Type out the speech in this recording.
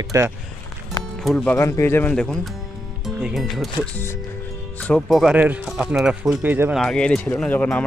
একটা ফুল বাগান পেয়ে যাবেন। দেখুন এখানে তো সব প্রকারের আপনারা ফুল পেয়ে যাবেন। আগে এটা ছিল না, যখন আমরা।